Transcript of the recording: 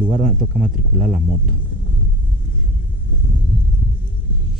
Lugar donde toca matricular la moto.